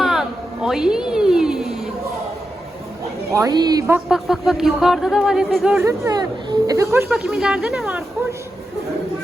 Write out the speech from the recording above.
Ay. Ay bak bak bak bak, yukarıda da var Efe, gördün mü? Efe koş bakayım, ileride ne var, koş.